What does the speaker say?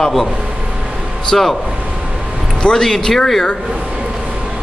Problem. So, for the interior,